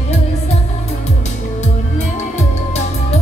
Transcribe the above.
Đời sống buồn nếu được.